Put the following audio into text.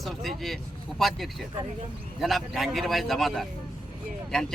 संस्थेचे उपाध्यक्ष जनाब जहांगीरभाई जमादार यांच्या.